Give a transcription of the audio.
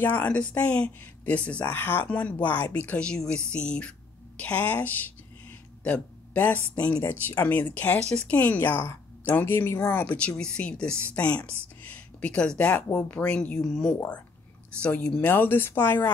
Y'all understand? This is a hot one. Why? Because you receive cash. The best thing that you, I mean, the cash is king, y'all. Don't get me wrong, but you receive the stamps because that will bring you more. So you mail this flyer.